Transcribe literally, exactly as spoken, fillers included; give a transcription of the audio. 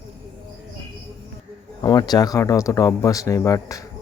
আমার চা খাওয়াটা অতটা অভ্যাস নেই, বাট।